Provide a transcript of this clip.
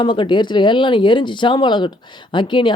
கட்டு எரிச்சல் எல்லாம் எரிஞ்சு சாம்பலாகட்டும். அக்கினி.